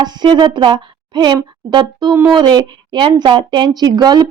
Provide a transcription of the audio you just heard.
हास्य जत्रा फेम दत्तू मोरे यांचा त्यांची गर्ल.